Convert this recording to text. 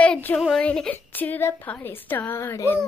Join to the party starting.